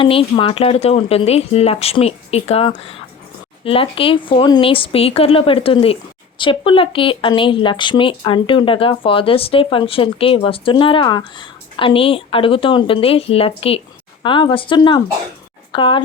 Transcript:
అని మాట్లాడుతూ ఉంటుంది లక్ష్మి. ఇక లక్కీ ఫోన్ని స్పీకర్లో పెడుతుంది. చెప్పు లక్కీ అని లక్ష్మి అంటుండగా, ఫాదర్స్ డే ఫంక్షన్కి వస్తున్నారా అని అడుగుతూ ఉంటుంది లక్కీ. వస్తున్నాం. కార్.